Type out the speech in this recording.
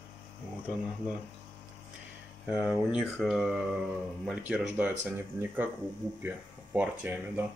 Вот она, да. У них мальки рождаются не как у гуппи партиями, да.